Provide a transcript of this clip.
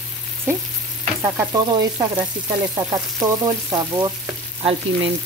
¿Sí? Saca toda esa grasita, le saca todo el sabor al pimentón.